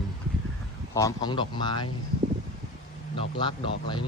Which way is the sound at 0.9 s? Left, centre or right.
Centre.